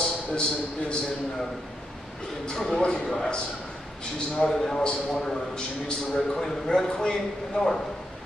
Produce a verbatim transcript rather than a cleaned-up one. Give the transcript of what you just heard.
Is in, is in, um, in Through the Looking Glass. She's not in Alice in Wonderland. She meets the Red Queen. The Red Queen, you know it.